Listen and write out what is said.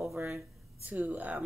Over to